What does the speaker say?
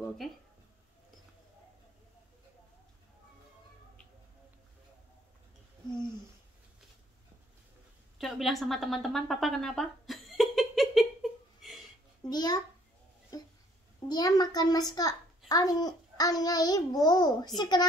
Oke. Coba bilang sama teman-teman, Papa kenapa? Dia makan masker aningnya ibu. Sekarang.